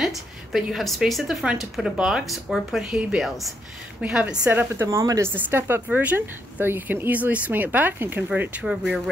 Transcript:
But you have space at the front to put a box or put hay bales. We have it set up at the moment as the step-up version, though you can easily swing it back and convert it to a rear.